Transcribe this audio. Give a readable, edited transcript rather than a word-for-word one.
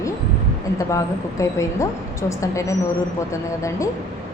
ఎంత బాగా కుక్ అయిపోయిందో చూస్తుంటేనే నోరూరిపోతుంది కదండి.